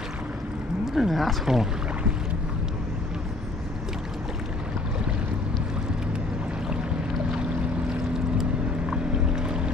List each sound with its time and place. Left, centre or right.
0.9 s speech: centre
8.9 s boat: centre